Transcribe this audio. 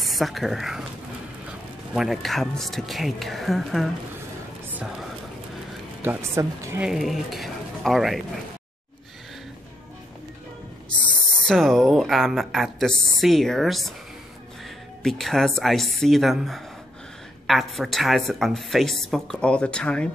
Sucker when it comes to cake. So, got some cake. All right. So I'm at the Sears because I see them advertise it on Facebook all the time.